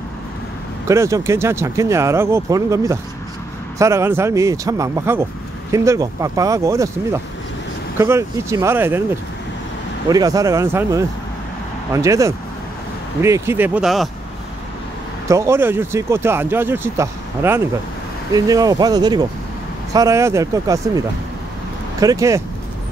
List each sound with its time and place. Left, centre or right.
0.8 s speech: centre
10.0 s speech: centre
15.2 s speech: centre
22.0 s speech: centre